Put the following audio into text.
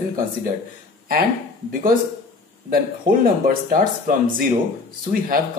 Considered, and because the whole number starts from 0, so we have